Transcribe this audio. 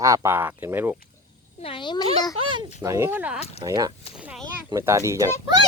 อ้าปากเห็นไหมลูก ไหนมันเดิน ไหน นู้นเหรอ ไหนอ่ะ ไหนอ่ะ ไม่ตาดีจัง